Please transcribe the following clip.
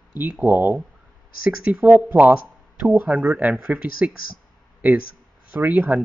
Equal 64 plus 256 is 300.